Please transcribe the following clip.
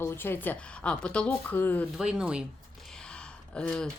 Получается, потолок двойной.